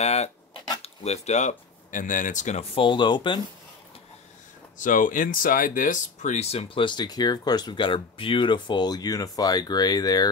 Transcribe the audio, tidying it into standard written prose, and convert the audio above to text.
That, lift up, and then it's going to fold open. So inside this, pretty simplistic here. Of course, we've got our beautiful UniFi gray there.